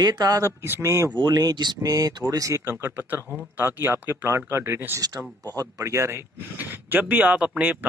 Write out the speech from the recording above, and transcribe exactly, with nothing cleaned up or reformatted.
रेत आप इसमें वो लें जिसमें थोड़े से कंकड़ पत्थर हों, ताकि आपके प्लांट का ड्रेनेज सिस्टम बहुत बढ़िया रहे। जब भी आप अपने।